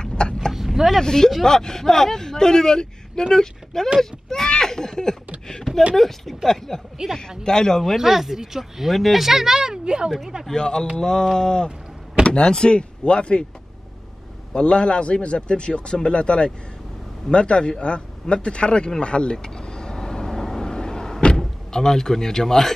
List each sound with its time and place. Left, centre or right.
0.0 s vehicle: left
0.5 s vehicle: centre
1.0 s speech: centre
7.0 s speech: centre
7.4 s speech: left
8.0 s speech: centre
8.9 s speech: centre
9.2 s speech: centre
9.6 s speech: right
10.0 s speech: centre
10.5 s speech: left
14.5 s speech: left
19.3 s vehicle: left
21.4 s speech: centre